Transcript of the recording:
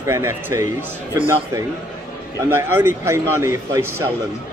NFTs for nothing, and they only pay money if they sell them.